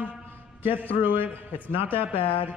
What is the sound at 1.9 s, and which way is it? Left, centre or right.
Speech, right.